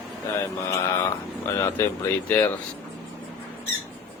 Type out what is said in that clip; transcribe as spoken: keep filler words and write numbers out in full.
Ay, mga ano natin, breeders.